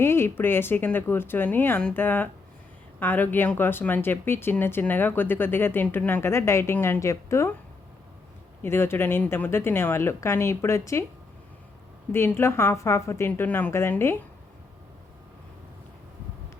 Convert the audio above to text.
ఇప్పుడు ఏసీ కింద కూర్చొని అంత ఆరోగ్యం కోసం అని చెప్పి చిన్న చిన్నగా కొద్ది కొద్దిగా తింటున్నాం కదా డైటింగ్ అని చెప్తూ. ఇదిగో చూడండి, ఇంత ముద్ద తినేవాళ్ళు, కానీ ఇప్పుడు వచ్చి దీంట్లో హాఫ్ హాఫ్ తింటున్నాం కదండి.